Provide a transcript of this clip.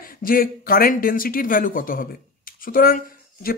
যে current ডেন্সিটির value কত হবে। সুতরাং যে